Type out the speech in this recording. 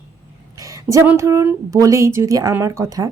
যেমন ধরুন বলেই যদি আমার কথা।